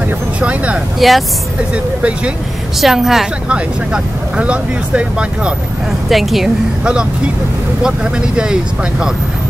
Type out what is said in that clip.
And you're from China? Yes. Is it Beijing? Shanghai. Shanghai, Shanghai. How long do you stay in Bangkok? Thank you. How long? How many days, Bangkok?